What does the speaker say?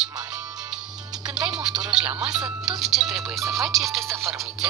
Mare. Când ai mofturoși la masă, tot ce trebuie să faci este să fărâmițezi.